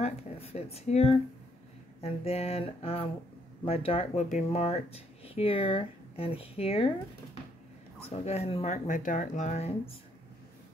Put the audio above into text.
It fits here. And then my dart will be marked here and here. So I'll go ahead and mark my dart lines.